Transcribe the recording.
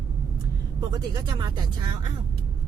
ปกติก็จะมาแต่เช้า อ้าว